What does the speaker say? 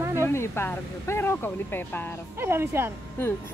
Ni iparo. Pe iromo kobo ni pe iparo. Ento ni can.